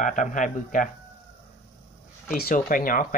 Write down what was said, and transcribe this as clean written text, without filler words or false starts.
320k. ISO khoen nhỏ.